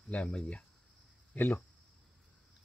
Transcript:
ले मैया, ये लो।